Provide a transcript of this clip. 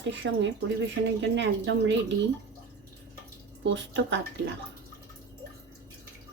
এর সঙ্গে পরিবেশনের জন্য একদম রেডি পোস্ত কাতলা।